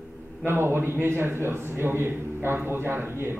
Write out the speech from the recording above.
那么我里面现在是不是有16页？刚刚多加了一页嘛。